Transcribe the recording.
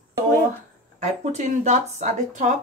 So I put in dots at the top.